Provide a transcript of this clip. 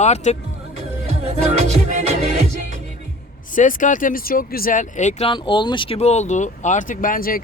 Artık ses kalitemiz çok güzel. Ekran olmuş gibi oldu. Artık bence.